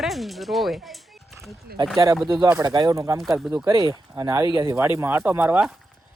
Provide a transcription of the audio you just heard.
રોવે. અત્યારે બધું જો આપણે ગાયોનું કામકાજ બધું કરી અને આવી ગયા છીએ વાડીમાં આટો મારવા.